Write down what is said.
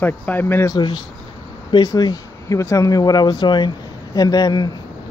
Like 5 minutes of just basically he was telling me what I was doing, and then